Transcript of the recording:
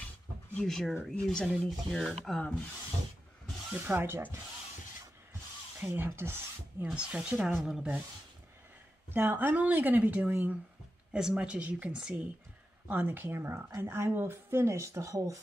use underneath your project. Okay, you have to, stretch it out a little bit. Now, I'm only going to be doing as much as you can see on the camera, and I will finish the whole